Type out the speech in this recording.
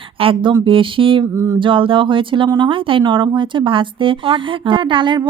একদম বেশি জল দেওয়া হয়েছিল মনে হয়, তাই নরম হয়েছে। ভাজতে অর্ধেকটা ডালের।